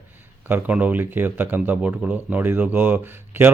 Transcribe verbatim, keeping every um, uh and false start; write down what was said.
ಕರ್ಕೊಂಡು ಹೋಗ್ಲಿಕ್ಕೆ ಇರ್ತಕ್ಕಂಥ ಬೋಟ್ಗಳು ನೋಡಿ. ಇದು ಗೋ ಕೇರಳ.